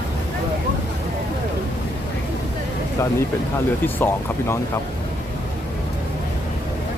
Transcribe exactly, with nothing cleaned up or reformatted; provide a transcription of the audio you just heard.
ด้านนี้เป็นท่าเรือที่สองครับพี่น้องครับ